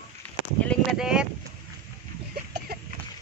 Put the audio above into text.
Hiling na det.